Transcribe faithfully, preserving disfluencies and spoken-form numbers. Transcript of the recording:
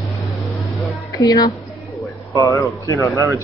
Kina. Pa evo, Kina najveći.